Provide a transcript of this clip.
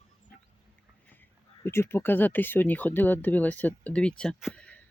Хочу показати сьогодні. Ходила, дивилася, дивіться.